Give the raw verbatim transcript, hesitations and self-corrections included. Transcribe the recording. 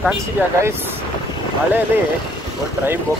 ಕಾಣಿಸಿದ್ಯಾ guys? ಮಳೆಯಲ್ಲಿ ಒಂದು drive.